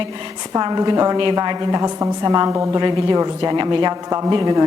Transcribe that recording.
Sperm bugün örneği verdiğinde hastamız hemen dondurabiliyoruz. Yani ameliyattan bir gün